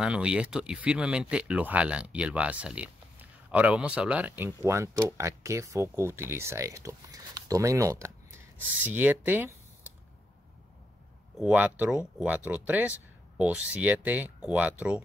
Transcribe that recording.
Mano y esto, y firmemente lo jalan y él va a salir. Ahora vamos a hablar en cuanto a qué foco utiliza esto. Tomen nota, 7, 4, 4, 3 o 7, 4,